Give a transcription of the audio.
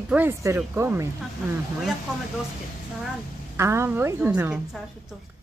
Pues, pero come. Voy a comer 2 quetzal. Ah, bueno. 2 quetzal su tortilla.